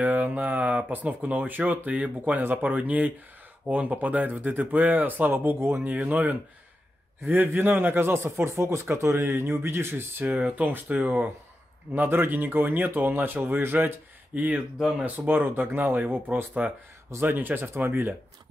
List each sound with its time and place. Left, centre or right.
0.0 s speech: right
5.9 s speech: right
17.2 s speech: right